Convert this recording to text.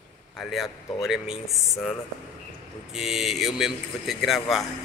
Aleatória, meio insana, porque eu mesmo que vou ter que gravar.